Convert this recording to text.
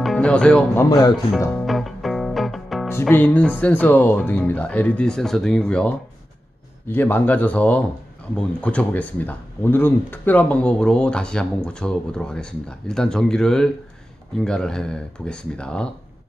안녕하세요. 만만의 IoT입니다. 집에 있는 센서 등입니다. LED 센서 등이고요. 이게 망가져서 한번 고쳐보겠습니다. 오늘은 특별한 방법으로 다시 한번 고쳐보도록 하겠습니다. 일단 전기를 인가를 해 보겠습니다.